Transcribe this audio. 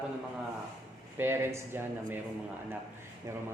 Ng mga parents dyan na mayroong mga anak, mayroong mga